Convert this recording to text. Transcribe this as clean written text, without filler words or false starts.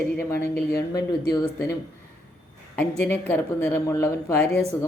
ശരീരമാണെങ്കിൽ government ഉദ്യോഗസ്ഥനും അഞ്ജനക്കറുപ്പ് നിറമുള്ളവൻ ഭാര്യാസുഖം.